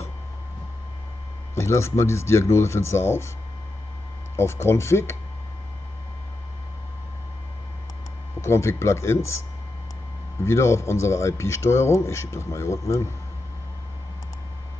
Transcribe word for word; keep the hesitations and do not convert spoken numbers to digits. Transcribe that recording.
Ich lasse mal dieses Diagnosefenster auf. Auf Config. Config Plugins. Wieder auf unsere I P-Steuerung. Ich schiebe das mal hier unten hin.